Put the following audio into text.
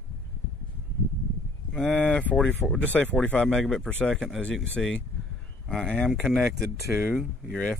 44, just say 45 megabit per second. As you can see, I am connected to your